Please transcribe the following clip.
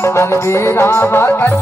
अरे बेरा वक्त।